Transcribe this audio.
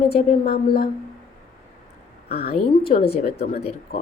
যাবে মামলা, আইন চলে যাবে তোমাদের।